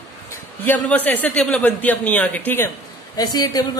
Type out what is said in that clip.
ये अपने पास ऐसे टेबल बनती है अपनी यहाँ के, ठीक है। ऐसी ये टेबल।